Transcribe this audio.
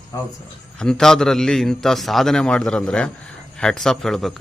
ಹೌದು ಸರ್. ಅಂಥದ್ರಲ್ಲಿ ಇಂಥ ಸಾಧನೆ ಮಾಡಿದ್ರಂದ್ರೆ ಹ್ಯಾಟ್ಸಾಪ್ ಹೇಳ್ಬೇಕು.